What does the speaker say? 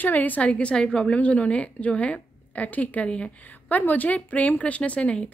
मेरी सारी की सारी प्रॉब्लम्स उन्होंने जो है ठीक करी है। पर मुझे प्रेम कृष्ण से नहीं।